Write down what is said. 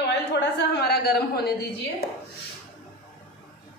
Oil थोड़ा सा हमारा गर्म होने दीजिए।